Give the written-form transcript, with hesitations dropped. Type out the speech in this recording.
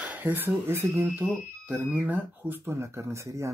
Ese viento termina justo en la carnicería.